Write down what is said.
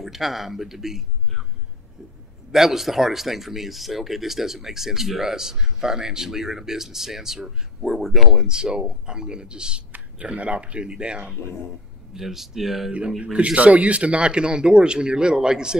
Over time, but to be, that was the hardest thing for me, is to say, okay, this doesn't make sense for us financially or in a business sense or where we're going. So I'm going to just turn that opportunity down. Because you're so used to knocking on doors when you're little, like you said.